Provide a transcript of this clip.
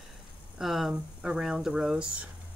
around the rose.